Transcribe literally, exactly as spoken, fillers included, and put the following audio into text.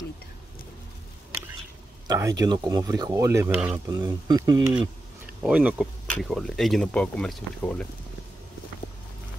Ay, yo no como frijoles, me van a poner. Hoy no como frijoles. Ey, yo no puedo comer sin frijoles.